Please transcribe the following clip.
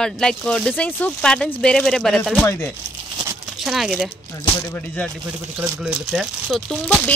Like designs, patterns ಬೇರೆ ಬೇರೆ ಬರುತ್ತಲ್ಲ? ತುಂಬಾ ಇದೆ. ಚೆನ್ನಾಗಿದೆ. Different different design, different different ಕಲರ್ಸ್ಗಳು ಇರುತ್ತೆ. ಸೊ ತುಂಬ.